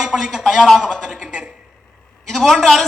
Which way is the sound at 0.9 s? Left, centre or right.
Centre.